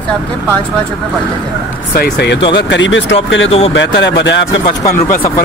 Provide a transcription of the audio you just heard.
आपके 5-5 रुपये बढ़ते जाएंगे। सही सही है। तो अगर करीबी स्टॉप के लिए तो वो बेहतर है, बजाय आपके 55 रुपये सफ़र।